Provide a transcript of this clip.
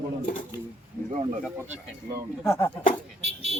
ఇలా ఉండాలి, ఇలా ఉండాలి.